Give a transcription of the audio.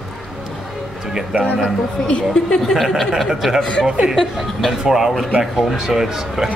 To get down and coffee. To have a coffee, and then 4 hours back home. So it's quite.